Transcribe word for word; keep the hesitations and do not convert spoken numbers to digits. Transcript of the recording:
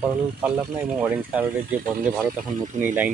পারলাম না। এবং অরেঞ্জ কালারের যে বন্দে ভারত এখন নতুন এই লাইন।